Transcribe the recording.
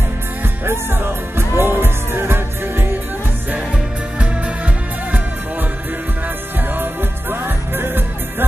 Het zal de mooiste uit je leven zijn. Morgen naast jou ontwaken.